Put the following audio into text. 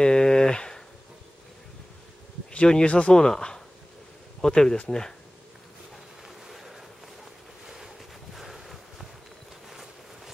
非常に良さそうなホテルですね。